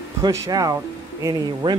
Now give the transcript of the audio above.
Push out any